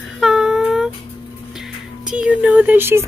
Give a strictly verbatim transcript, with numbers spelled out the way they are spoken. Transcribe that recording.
Aww. Do you know that she's